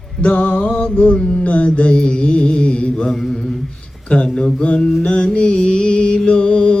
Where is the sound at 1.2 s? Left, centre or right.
Left.